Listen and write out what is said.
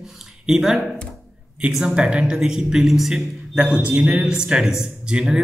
এইবার এক্সাম প্যাটার্নটা দেখি প্রিলিমসের। দেখো, জেনারেল স্টাডিজ।